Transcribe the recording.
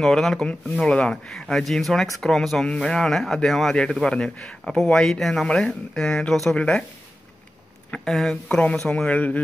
Over നടക്കും എന്നുള്ളതാണ്. Jeans on X ക്രോമസോമാണ് അദ്ദേഹം ആദ്യമായിട്ട് ഇത് പറഞ്ഞത്. അപ്പോൾ നമ്മൾ ഡ്രോസോഫിലയുടെ ക്രോമസോമുകളിൽ.